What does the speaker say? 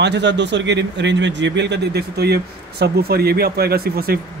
5200 के रेंज में JBL का देख सकते हो ये सब वूफर, ये भी आपको आएगा सिर्फ और सिर्फ।